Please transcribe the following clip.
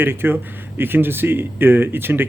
Gerekiyor. İkincisi içindeki